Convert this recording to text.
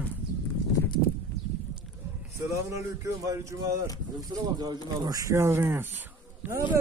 Selamun aleyküm, hayırlı cumalar. Hoş geldiniz. Ne haber?